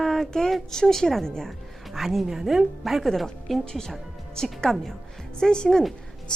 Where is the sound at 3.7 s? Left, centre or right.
Centre.